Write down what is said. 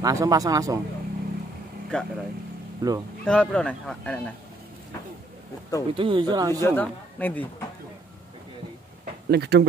Langsung pasang langsung. Gak kira. Lho. Tanggal piro nih? Enak nih. Itu. Itu iya langsung. Ning ndi? Ning gedung.